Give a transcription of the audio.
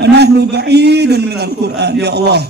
Nahnu ba'idun minal Quran. Ya Allah.